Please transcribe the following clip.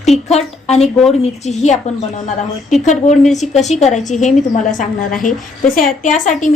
तिखट आणि गोड मिरची ही आपण बनवणार आहोत. तिखट गोड मिरची कशी करायची हे मी तुम्हाला सांगणार आहे. तसे त्यासाठी.